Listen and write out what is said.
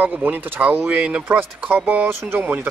하고 모니터 좌우에 있는 플라스틱 커버, 순정 모니터.